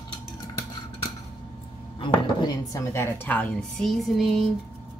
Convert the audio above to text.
I'm going to put in some of that Italian seasoning.